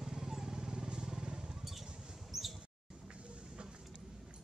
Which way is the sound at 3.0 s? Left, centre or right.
Right.